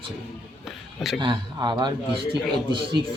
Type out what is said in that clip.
আচ্ছা। হ্যাঁ, আবার ডিস্ট্রিক্ট।